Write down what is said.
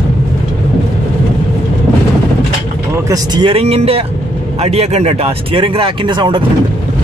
Okay, സ്റ്റിയറിങ്ങിന്റെ അടിയൊക്കെ ഉണ്ട് കേട്ടോ. സ്റ്റിയറിംഗ് ക്രാക്കിന്റെ സൗണ്ടൊക്കെ ഉണ്ട്.